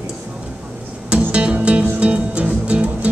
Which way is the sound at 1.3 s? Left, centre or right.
Right.